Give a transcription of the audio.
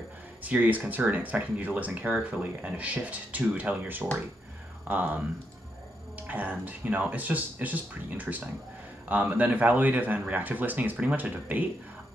Serious concern, expecting you to listen carefully and shift to telling your story. And, you know, it's just pretty interesting. And then evaluative and reactive listening is pretty much a debate.